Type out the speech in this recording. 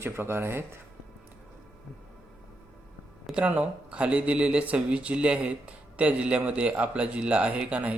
प्रकार आहेत. मित्रांनो, खाली दिलेले 26 जिल्हे आहेत, त्या जिल्ह्यामध्ये आपला जिल्हा आहे का नाही.